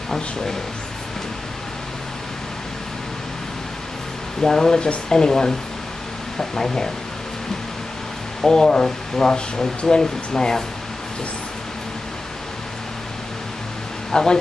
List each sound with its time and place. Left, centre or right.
4.4 s speech: centre
8.4 s speech: centre
14.1 s speech: centre